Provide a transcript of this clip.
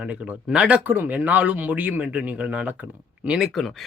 நடக்கணும். என்னாலும் முடியும் என்று நீங்கள் நடக்கணும், நினைக்கணும்.